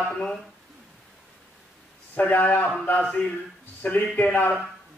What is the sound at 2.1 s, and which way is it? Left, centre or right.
Speech, left.